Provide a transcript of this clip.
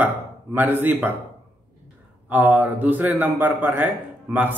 मर्ज़ी पर। और दूसरे नंबर पर है।